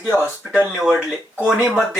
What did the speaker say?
Hospital निवडले. कोणी मध्य.